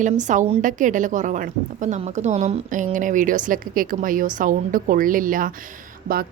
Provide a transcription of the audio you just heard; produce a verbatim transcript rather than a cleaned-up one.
സൗണ്ടൊക്കെ ഇടൽ കുറവാണ്. അപ്പം നമുക്ക് തോന്നും ഇങ്ങനെ വീഡിയോസിലൊക്കെ കേൾക്കുമ്പോൾ അയ്യോ സൗണ്ട് കൊള്ളില്ല, ബാക്കി.